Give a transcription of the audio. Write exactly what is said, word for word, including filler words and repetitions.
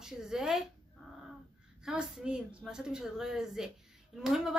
إزاي آه. خمس سنين مقاساتي مش هتتغير إزاي. المهم بقى.